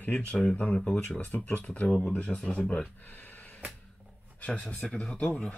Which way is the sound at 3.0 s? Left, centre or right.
Left.